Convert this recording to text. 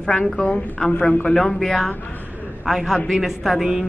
Franco. I'm from Colombia. I have been studying